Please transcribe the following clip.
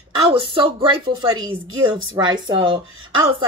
I was so grateful for these gifts, right? So I was like,